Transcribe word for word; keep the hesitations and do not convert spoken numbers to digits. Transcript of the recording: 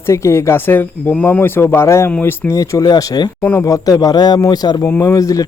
থেকে গাছের বোম্বা মরিচ ও বাড়ায়া মরিচ নিয়ে চলে আসে। কোনো ভর্তায় বাড়ায়া মরিচ আর বোম্বা মরিচ দিলে।